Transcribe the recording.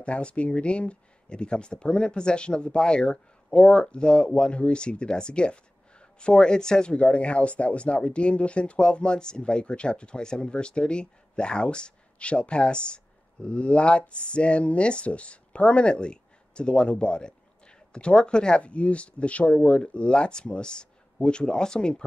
The house being redeemed, it becomes the permanent possession of the buyer or the one who received it as a gift. For it says regarding a house that was not redeemed within 12 months in Vayikra chapter 27 verse 30, the house shall pass latzemisus, permanently, to the one who bought it. The Torah could have used the shorter word latzmus, which would also mean